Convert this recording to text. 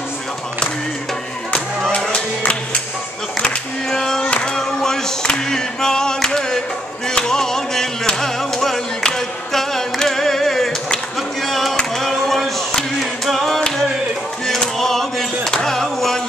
يا حبيبي دخلك يا هوى الشمالي، نيران الهوى القتالي. لك يا هوى الشمالي، نيران الهوى.